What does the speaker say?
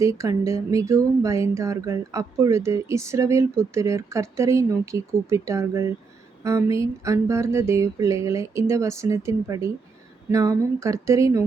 கண்டு மிகவும் பயந்தார்கள். அப்பொழுது இஸ்ரவேல் புத்திரர் கர்த்தரை நோக்கி கூப்பிட்டார்கள். ஆமேன். அன்பார்ந்த தேவ பிள்ளைகளே, இந்த வசனத்தின்படி நாமும் கர்த்தரை நோக்கி.